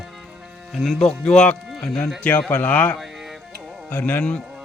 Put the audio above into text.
อันนั้นบกยวก อันนั้นแจ่วปลาร้า อันนั้น